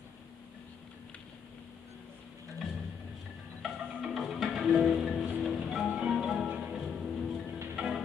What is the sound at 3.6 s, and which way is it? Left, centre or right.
Music, centre.